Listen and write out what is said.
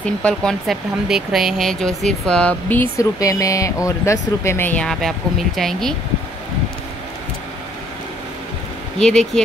Simple concept हम देख रहे हैं जो सिर्फ 20 रुपये में और 10 रुपये में यहाँ पे आपको मिल जाएंगी। ये देखिए।